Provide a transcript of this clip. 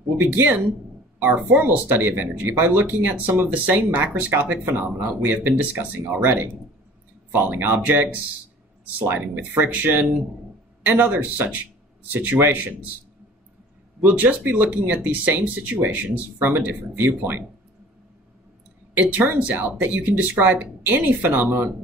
We'll begin our formal study of energy by looking at some of the same macroscopic phenomena we have been discussing already. Falling objects, sliding with friction, and other such situations. We'll just be looking at these same situations from a different viewpoint. It turns out that you can describe any phenomenon